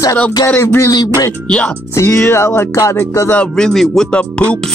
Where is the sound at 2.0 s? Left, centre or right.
Left.